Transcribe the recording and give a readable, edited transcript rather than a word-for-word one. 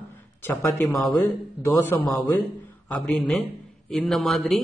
சப்பாத்தி மாவு, தோசை மாவு அப்படின்னு இந்த மாதிரி.